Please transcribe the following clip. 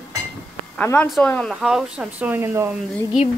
I'm not installing on the house, I'm installing it on the